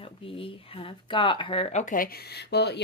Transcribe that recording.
We have got her. Okay, well,